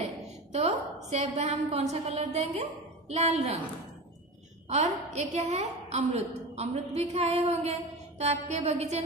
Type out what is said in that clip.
तो सेब में हम कौन सा कलर देंगे? लाल रंग। और ये क्या है? अमरूद। अमरूद भी खाए होंगे तो आपके बगीचे।